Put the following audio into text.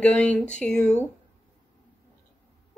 Going to.